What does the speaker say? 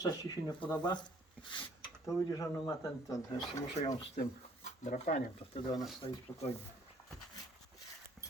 Coś ci się nie podoba? To widzisz, ono ma ten, jeszcze muszę ją z tym drapaniem, to wtedy ona stoi spokojnie.